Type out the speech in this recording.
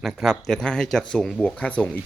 นะครับ แต่ถ้าให้จัดส่งบวกค่าส่งอีก